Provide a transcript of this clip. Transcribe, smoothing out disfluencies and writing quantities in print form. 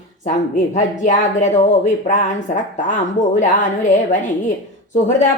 സംവിഭജ്യാഗ്രതോ വിപ്രാൻ സ്രക്താംബൂലാനുലേപനൈ സുഹൃത.